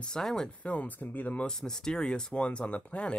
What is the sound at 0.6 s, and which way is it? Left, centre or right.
Speech, left.